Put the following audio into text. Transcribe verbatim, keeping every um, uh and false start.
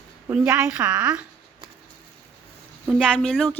คุณยายขา คุณยายมีลูก